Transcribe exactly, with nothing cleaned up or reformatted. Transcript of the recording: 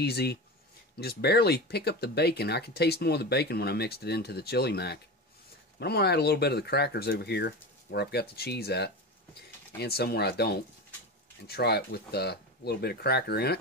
Cheesy. And just barely pick up the bacon. I could taste more of the bacon when I mixed it into the Chili Mac. But I'm gonna add a little bit of the crackers over here where I've got the cheese at, and somewhere I don't, and try it with uh, a little bit of cracker in it.